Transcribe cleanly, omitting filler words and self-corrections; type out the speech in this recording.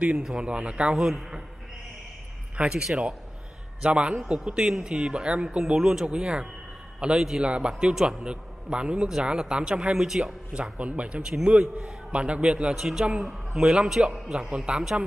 Custin hoàn toàn là cao hơn hai chiếc xe đó. Giá bán của Custin thì bọn em công bố luôn cho quý khách hàng. Ở đây thì là bản tiêu chuẩn được bán với mức giá là 820 triệu, giảm còn 790. Bản đặc biệt là 915 triệu, giảm còn 800.